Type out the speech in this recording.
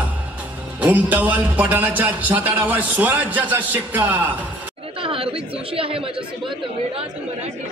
उमटवल पठाणाच्या छाताडावर स्वराज्याचा शिक्का. अभिनेता हार्दिक जोशी आहे माझ्यासोबत. वेडात मराठी.